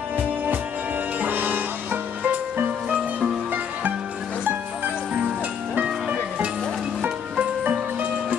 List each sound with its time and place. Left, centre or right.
1.2 s music: right
2.9 s music: right
6.0 s music: right